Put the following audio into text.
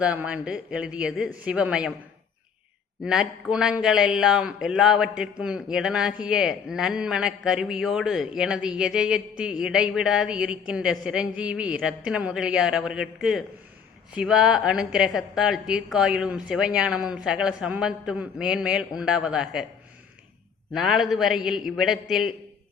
ஆண்டு எழுதியது சிவமயம். நற்குணங்களெல்லாம் எல்லாவற்றிற்கும் இடனாகிய நன்மணக் கருவியோடு எனது இதயத்து இடைவிடாது இருக்கின்ற சிரஞ்சீவி ரத்தின முதலியார் அவர்கட்கு சிவா அனுக்கிரகத்தால் தீர்க்காயுளும் சிவஞானமும் சகல சம்பத்தும் மேன்மேல் உண்டாவதாக. நாளது வரையில் இவ்விடத்தில்.